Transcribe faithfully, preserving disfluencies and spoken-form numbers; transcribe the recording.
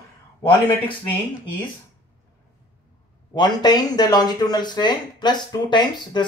Volumetric strain is one time the longitudinal strain plus two times the